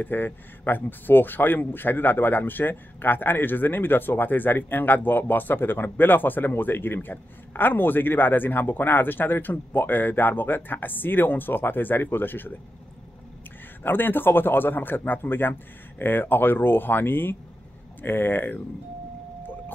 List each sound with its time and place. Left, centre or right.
0.0 s speech: left
13.8 s speech: left